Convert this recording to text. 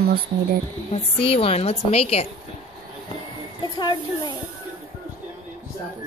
Almost made it. Let's see one. Let's make it. It's hard to make.